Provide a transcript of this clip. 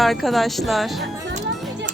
Arkadaşlar.